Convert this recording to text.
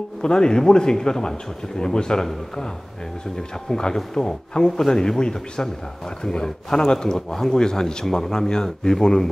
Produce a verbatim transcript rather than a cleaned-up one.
보다는 일본에서 인기가 더 많죠. 어쨌든 일본 사람이니까. 예, 그래서 이제 작품 가격도 한국보다는 일본이 더 비쌉니다. 같은 거를. 판화 같은 거 한국에서 한 이천만 원 하면 일본은.